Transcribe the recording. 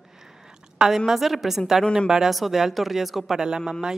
Además de representar un embarazo de alto riesgo para la mamá.